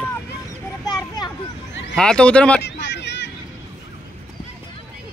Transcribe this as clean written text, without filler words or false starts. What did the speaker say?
मेरे पैर पे आ गई। हाँ तो उधर मार।